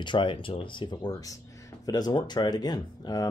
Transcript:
Try it until see if it works. If it doesn't work, try it again.